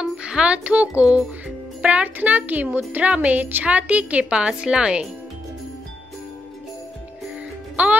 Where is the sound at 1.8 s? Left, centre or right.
Right.